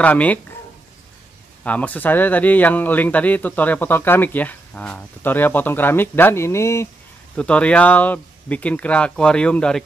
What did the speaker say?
Keramik. Nah, maksud saya tadi yang link tadi tutorial potong keramik ya. Nah, tutorial potong keramik, dan ini tutorial bikin akuarium dari